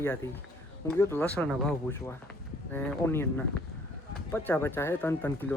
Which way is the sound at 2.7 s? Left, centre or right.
Centre.